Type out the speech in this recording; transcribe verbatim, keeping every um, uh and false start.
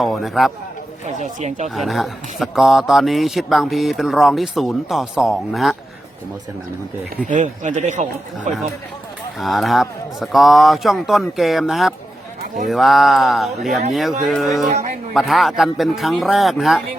นะครับ ก็จะเสียงเจ้าเสียง อ่านะฮะสกอร์ตอนนี้ชิดบางพีเป็นรองที่ศูนย์ต่อสองนะฮะผมเอาเสียงดังนะคุณเจ เออ มันจะได้เข้าค่อยเข้า อ่านะครับ สกอร์ช่วงต้นเกมนะครับ ถือว่าเหลี่ยมนี้ก็คือปะทะกันเป็นครั้งแรกนะฮะ